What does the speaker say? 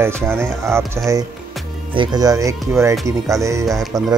यानी आप चाहे 1001 की वैरायटी निकाले या 15।